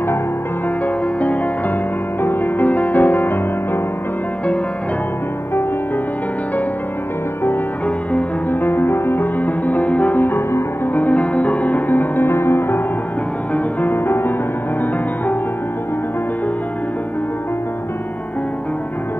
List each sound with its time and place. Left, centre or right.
2.2 s music: left
8.1 s music: left